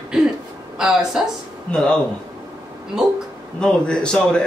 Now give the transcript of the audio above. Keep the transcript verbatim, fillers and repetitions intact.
Uh, Sus? No, the other one. Mook? No, it started with an